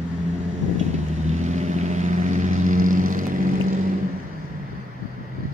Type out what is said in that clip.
(no speech)